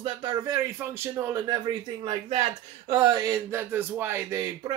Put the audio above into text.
That are very functional and everything like that, and that is why they